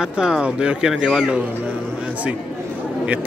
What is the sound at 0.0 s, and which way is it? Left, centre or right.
Speech, centre.